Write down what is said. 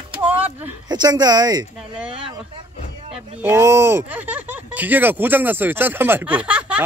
ເຮັດຈັ່ງໃດ? ໄດ້ແລ້ວ แป๊บเดียว โอ้ 기계가 고장났어요. 짜다 말고.